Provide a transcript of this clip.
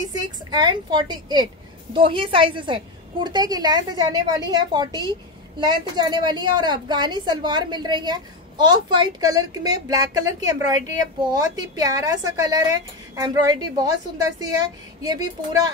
6 and 48 दो ही sizes है। कुर्ते की लेंथ जाने वाली है 40 लेंथ जाने वाली है और अफगानी सलवार मिल रही है। Of white colour में ब्लैक कलर की एम्ब्रॉयडरी है, बहुत ही प्यारा सा कलर है, एम्ब्रॉयडरी बहुत सुंदर सी है। ये भी पूरा।